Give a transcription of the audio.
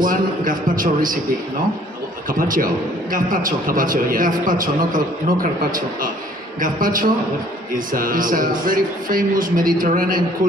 One gazpacho recipe, no? Carpaccio. Gazpacho. Carpaccio, yeah. Gazpacho, no carpaccio. Gazpacho is a very famous Mediterranean.